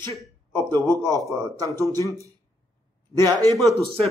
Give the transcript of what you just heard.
Of the work of Zhang Zhongjing, they are able to